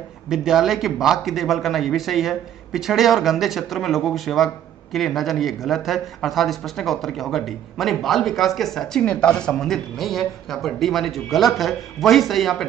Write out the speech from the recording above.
विद्यालय के बाग की देखभाल करना ये भी सही है। पिछड़े और गंदे क्षेत्रों में लोगों की सेवा के लिए न जाना ये गलत है। अर्थात इस प्रश्न का उत्तर क्या होगा? डी। माने बाल विकास के शैक्षिक निपटान से संबंधित नहीं है, तो यहाँ पर डी माने जो गलत है वही सही यहाँ पे।